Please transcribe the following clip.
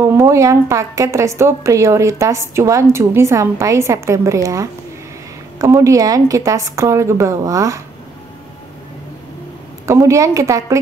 Promo yang paket resto prioritas cuan Juni sampai September ya. Kemudian kita scroll ke bawah. Kemudian kita klik.